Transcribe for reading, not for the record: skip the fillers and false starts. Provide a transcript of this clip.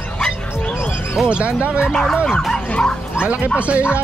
Oh, dahan-dahan Kuya Marlon. Malaki pa sa'yo.